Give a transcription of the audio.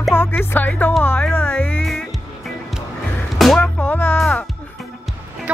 翻屋企洗到鞋啦你，唔好入房啊！